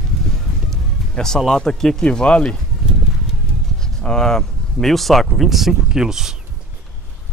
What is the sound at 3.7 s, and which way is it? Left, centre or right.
Speech, centre.